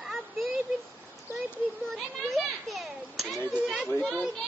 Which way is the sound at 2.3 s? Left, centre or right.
Centre.